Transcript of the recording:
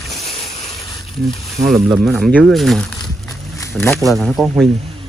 Nó lùm lùm nó nằm dưới nhưng mà mình móc lên là nó có nguyên.